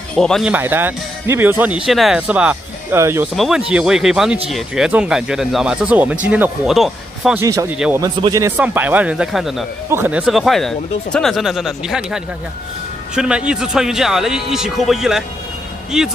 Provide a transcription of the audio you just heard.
我帮你买单。你比如说你现在是吧？有什么问题我也可以帮你解决，这种感觉的，你知道吗？这是我们今天的活动，放心，小姐姐，我们直播间里上百万人在看着呢，不可能是个坏人。我们都是真的，真的，真的。你看，你看，你看，你看，兄弟们，一支穿云箭啊，来一起扣波一来，一支。